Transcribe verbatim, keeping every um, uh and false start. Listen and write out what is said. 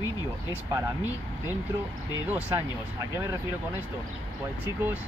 Vídeo es para mí dentro de dos años. ¿A qué me refiero con esto? Pues chicos,